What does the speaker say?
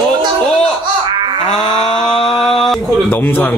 아. 넘산.